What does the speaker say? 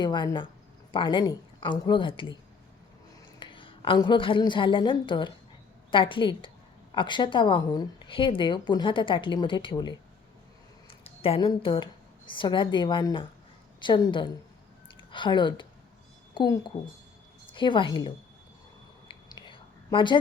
देवांना पाण्याने आंघोळ घातली. आंघोळ घालून झाल्यानंतर ताटलीत अक्षता वाहून हे देव पुन्हा त्या ताटलीमध्ये ठेवले. त्यानंतर सगळ्या देवांना चंदन, हळद, कुंकू हे वाहिलं. माझ्या.